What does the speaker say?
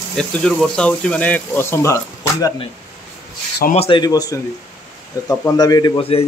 ଏତେ ଜୋର ବର୍ଷା ହେଉଛି, ମାନେ ଅସମ୍ଭାଳ, କହିବାର ନାହିଁ। ସମସ୍ତେ ଏଇଠି ବସୁଛନ୍ତି। ତପନଦା ବି ଏଇଠି ବସିଯାଇଛି।